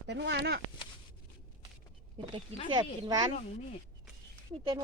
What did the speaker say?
แต่นัวเนาะ เป็นแต่กินแซ่บกินหวาน มีแต่